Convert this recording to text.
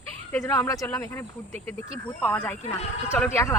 সেই জন্য আমরা চললাম এখানে ভূত দেখতে, দেখি ভূত পাওয়া যায় কিনা। তো চলো টিয়া খালা।